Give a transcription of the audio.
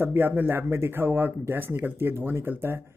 तब भी आपने लैब में देखा होगा गैस निकलती है, धुआं निकलता है।